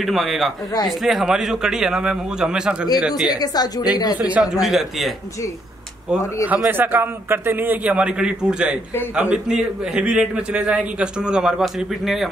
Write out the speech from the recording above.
मांगेगा। इसलिए हमारी जो कड़ी है ना मैम, वो हमेशा चलती रहती है, एक दूसरे के साथ जुड़ी रहती है जी। और हम ऐसा काम करते नहीं है कि हमारी कड़ी टूट जाए। हम इतनी हेवी रेट में चले जाएं कि कस्टमर हमारे पास रिपीट नहीं।